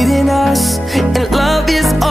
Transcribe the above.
Us and love is.